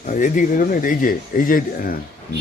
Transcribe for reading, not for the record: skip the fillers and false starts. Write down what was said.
এদিকে দেখুন, এই যে, হ্যাঁ।